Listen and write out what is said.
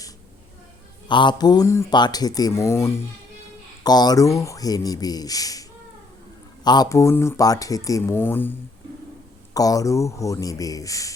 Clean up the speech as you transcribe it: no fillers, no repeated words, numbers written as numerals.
আপন পাঠেতে মন করো হে নিবেশ, আপন পাঠেতে মন করো হো নিবেশ।